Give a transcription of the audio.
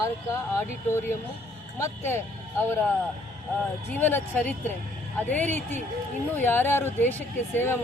ಸ್ಮಾರಕ, ಆಡಿಟೋರಿಯಮ್ಮು ಮತ್ತು ಅವರ ಜೀವನ ಚರಿತ್ರೆ. ಅದೇ ರೀತಿ ಇನ್ನೂ ಯಾರ್ಯಾರು ದೇಶಕ್ಕೆ ಸೇವೆ.